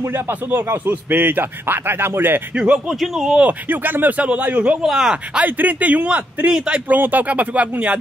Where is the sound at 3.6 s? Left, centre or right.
Right.